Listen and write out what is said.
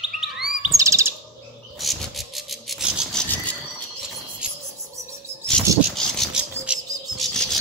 (no speech)